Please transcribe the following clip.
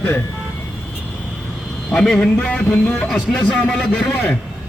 आम्ही हिंदू आहोत, हिंदू असल्याचा आम्हाला गर्व आहे.